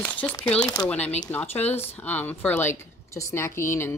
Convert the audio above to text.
It's just purely for when I make nachos, for like just snacking and